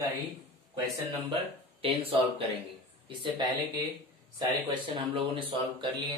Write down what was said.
का ही question number 10 solve करेंगे। इससे पहले के सारे क्वेश्चन हम लोगों ने सॉल्व कर लिए।